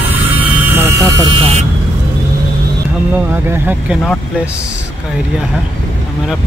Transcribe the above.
बड़का प्रसाद। हम लोग आ गए हैं कैनॉट प्लेस का एरिया है। हमारा।